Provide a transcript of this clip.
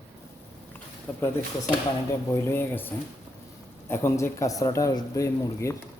তারপরে দেখতেছেন পানিটা বয়েল হয়ে গেছে। এখন যে কাঁচরাটা উঠবে মুরগির,